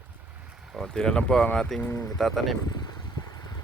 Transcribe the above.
Konti na lang po ang ating itatanim.